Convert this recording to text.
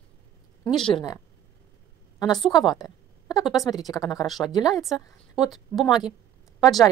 Не жирная. Она суховатая. Вот так вот посмотрите, как она хорошо отделяется от бумаги. Поджарим.